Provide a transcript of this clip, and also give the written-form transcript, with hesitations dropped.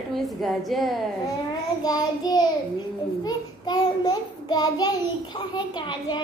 Means गाजर। हाँ, गाजर। इसमें गाजर लिखा है, गाजर।